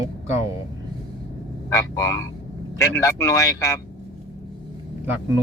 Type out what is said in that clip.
69 ครับผม เป็นหลักหน่วยครับ หลักหน่